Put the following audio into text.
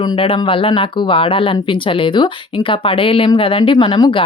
ఉండడం వల్ల నాకు వాడాలనిపించలేదు. ఇంకా పడేయలేం కదండి మనము.